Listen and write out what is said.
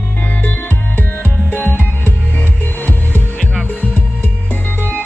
นี่ครับ